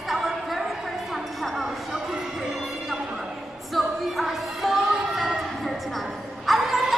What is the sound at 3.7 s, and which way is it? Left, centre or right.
Music, centre.